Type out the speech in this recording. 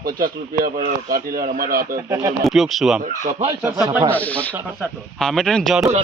50 રૂપિયા પર કાઢી લેવાના અમારા આ તો જંગલમાં. ઉપયોગ શું આમ? સફાઈ. હા, મેં તને જરૂર.